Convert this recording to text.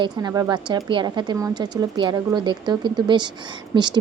এখানে আবার বাচ্চারা পেয়ারা খেতে মন চাচ্ছিলো, পেয়ারাগুলো দেখতেও কিন্তু বেশ মিষ্টি।